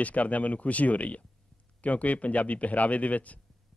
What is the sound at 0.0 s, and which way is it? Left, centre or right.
Speech, left.